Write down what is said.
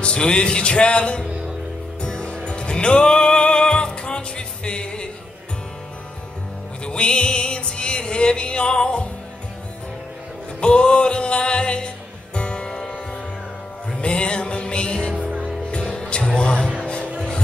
So if you're traveling to the North Country Fair, where the winds hit heavy on the borderline, remember me to one.